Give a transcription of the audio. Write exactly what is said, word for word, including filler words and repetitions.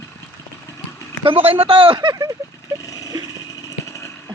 Sambukin mo to!